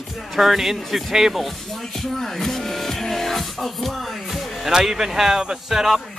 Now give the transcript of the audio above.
turn into tables. And I even have a setup.